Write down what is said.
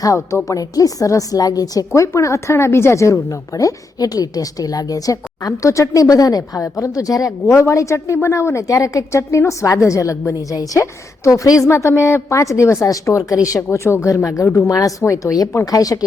ખાવ તો પણ એટલી સરસ લાગે છે, કોઈ પણ અથાણા બીજા જરૂર ન પડે એટલી ટેસ્ટી લાગે છે. આમ તો ચટણી બધાને ફાવે, પરંતુ જ્યારે ગોળવાળી ચટણી બનાવો ને ત્યારે કંઈક ચટણીનો સ્વાદ જ અલગ બની જાય છે. તો ફ્રીઝમાં તમે 5 દિવસ આ સ્ટોર કરી શકો છો. ઘરમાં ગઢું માણસ હોય તો એ પણ ખાઈ શકે.